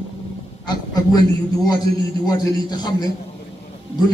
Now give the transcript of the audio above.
Ak wàlli yu di woote lii, di woote lii, te xam ne. Du.